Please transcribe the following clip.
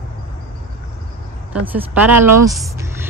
Entonces, para los